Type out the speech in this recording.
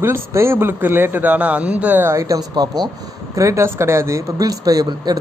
Bills பேயபிளுக்கு ரிலேட்டடான அந்த items பார்ப்போம். கிரெடிட்டர்ஸ் கிடையாது. இப்போ பில்ஸ் பேயபிள்.